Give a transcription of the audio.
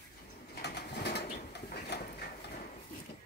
(no speech)